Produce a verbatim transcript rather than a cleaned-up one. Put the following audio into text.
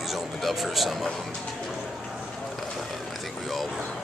He's opened up for some of them. Uh, I think we all were.